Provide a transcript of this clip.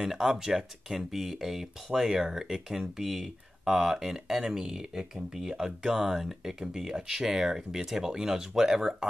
An object can be a player, it can be an enemy, it can be a gun, it can be a chair, it can be a table, just whatever